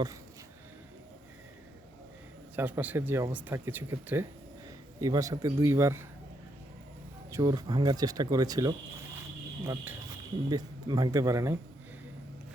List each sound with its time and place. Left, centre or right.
2.6 s speech: centre
7.3 s speech: centre